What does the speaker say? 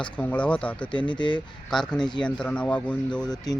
खोंगळा होता, तर त्यांनी ते कारखान्याची यंत्रणा वागवून जवळजवळ 3.